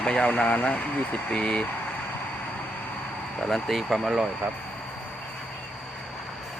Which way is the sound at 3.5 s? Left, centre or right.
Centre.